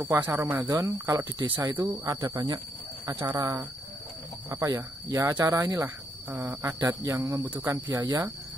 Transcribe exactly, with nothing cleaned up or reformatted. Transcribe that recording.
Puasa Ramadan kalau di desa itu ada banyak acara apa ya? Ya acara inilah eh, adat yang membutuhkan biaya.